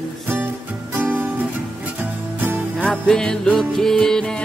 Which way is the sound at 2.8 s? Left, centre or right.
Centre.